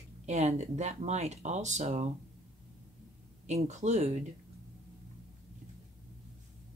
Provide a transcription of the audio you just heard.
And that might also include